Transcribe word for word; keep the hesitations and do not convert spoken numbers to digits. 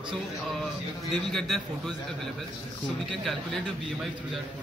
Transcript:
So uh, they will get their photos available. So we can calculate the B M I through that photo.